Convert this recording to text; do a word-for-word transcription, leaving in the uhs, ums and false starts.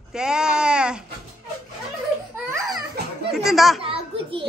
네. 그때 나.